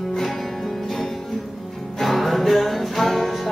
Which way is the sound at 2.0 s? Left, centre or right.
Centre.